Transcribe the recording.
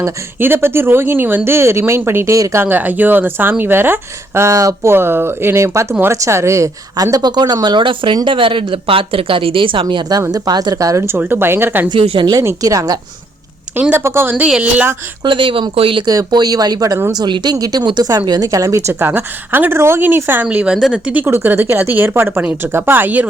இதை பற்றி ரோஹிணி வந்து ரிமைண்ட் பண்ணிகிட்டே இருக்காங்க. ஐயோ அந்த சாமி வேற என்னை பார்த்து முறைச்சாரு, அந்த பக்கம் நம்மளோட ஃப்ரெண்டை வேற பார்த்துருக்காரு, இதே சாமியார் தான் வந்து பார்த்துருக்காருன்னு சொல்லிட்டு பயங்கர கன்ஃபியூஷனில் நிற்கிறாங்க. இந்த பக்கம் வந்து எல்லாம் குலதெய்வம் கோயிலுக்கு போய் வழிபடணும்னு சொல்லிட்டு இங்கிட்டு முத்து ஃபேமிலி வந்து கிளம்பிட்டு இருக்காங்க. அங்கிட்டு ரோஹிணி ஃபேமிலி வந்து அந்த திதி கொடுக்கறதுக்கு எல்லாத்தையும் ஏற்பாடு பண்ணிட்டு இருக்கப்ப ஐயர்.